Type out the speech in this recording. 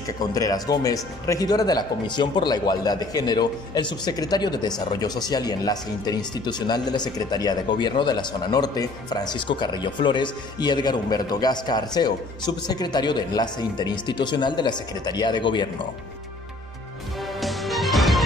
Contreras Gómez, regidora de la Comisión por la Igualdad de Género, el subsecretario de Desarrollo Social y Enlace Interinstitucional de la Secretaría de Gobierno de la Zona Norte, Francisco Carrillo Flores, y Edgar Humberto Gasca Arceo, subsecretario de Enlace Interinstitucional de la Secretaría de Gobierno.